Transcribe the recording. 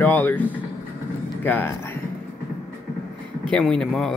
God, can't win them all.